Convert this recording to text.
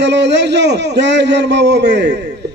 Telugu Desam, Jai Janmabhoomi.